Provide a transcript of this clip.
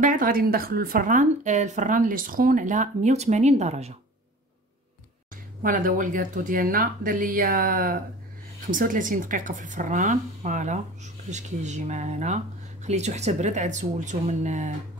بعد غادي ندخلو الفران اللي سخون على 180 درجه. Voilà، هذا هو الكاطو ديالنا، دار ليا 35 دقيقة في الفران. Voilà شوف كيفاش كيجي معنا. خليته حتى برد عاد زولته من.